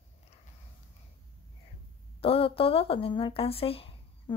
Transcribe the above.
Todo, todo donde no